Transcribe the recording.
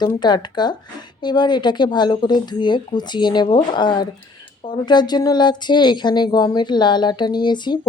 টাটকা। এবার এটাকে ভালো করে ধুয়ে কুচিয়ে নেব। আর পরোটার জন্য লাগছে এখানে গমের লাল আটা নিয়েছি।